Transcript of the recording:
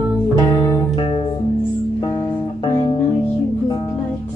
Romance. I know you would like.